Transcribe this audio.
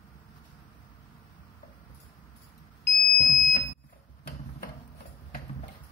(no speech)